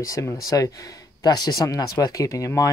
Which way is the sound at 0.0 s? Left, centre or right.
Left.